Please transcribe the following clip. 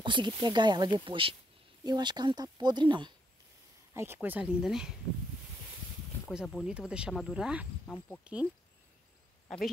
Consegui pegar ela depois. Eu acho que ela não tá podre, não. Aí, que coisa linda, né? Que coisa bonita. Vou deixar madurar mais um pouquinho. A vez.